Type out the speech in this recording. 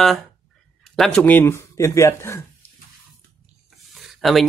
50.000 tiền Việt. Mình.